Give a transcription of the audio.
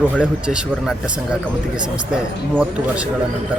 ಹೊಳೆ ಹುಚ್ಚೇಶ್ವರ ನಾಟ್ಯ ಸಂಘ ಕಮತಿಗೆ ಸಂಸ್ಥೆ 30 ವರ್ಷಗಳ ನಂತರ.